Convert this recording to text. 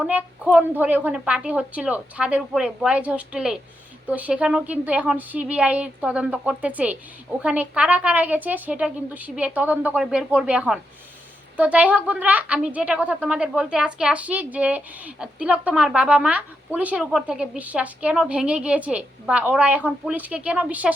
অনেকক্ষণ ধরে ওখানে পার্টি হচ্ছিল ছাদের উপরে বয়েজ হোস্টেলে। তো সেখানেও কিন্তু এখন সিবিআই তদন্ত করতেছে, ওখানে কারা কারা গেছে সেটা কিন্তু সিবিআই তদন্ত করে বের করবে এখন। তো যাই হোক বন্ধুরা, আমি যেটা কথা তোমাদের বলতে আজকে আসি যে তিলোত্তমার বাবা মা পুলিশের উপর থেকে বিশ্বাস কেন ভেঙে গিয়েছে বা ওরা এখন পুলিশকে কেন বিশ্বাস